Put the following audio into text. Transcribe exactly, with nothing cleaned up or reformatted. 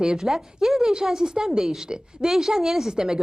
Seyirciler, yeni değişen sistem değişti. Değişen yeni sisteme göre.